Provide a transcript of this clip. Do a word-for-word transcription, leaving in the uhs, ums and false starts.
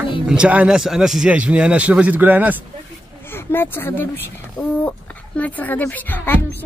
انت انس، انس يعجبني. انس شنو بغيتي تقول انس؟ ما تغضبش وما تغضبش. غنمشي.